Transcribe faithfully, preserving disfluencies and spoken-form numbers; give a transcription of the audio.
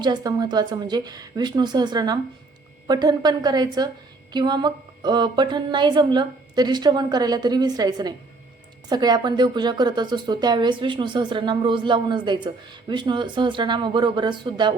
जास्त महत्त्वाचं म्हणजे विष्णू सहस्रनाम पठण पण करायचं किंवा मग पठण नाही जमलं तरी श्रवण करायला तरी विसरायचं नाही. सकाळी आपण देवपूजा करतच असतो, त्यावेळेस विष्णू सहस्रनाम रोज लावूनच द्यायचं. विष्णू सहस्रनामाबरोबरच सुद्धा.